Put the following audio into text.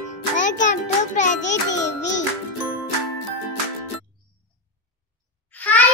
Welcome to Prathi TV. Hi.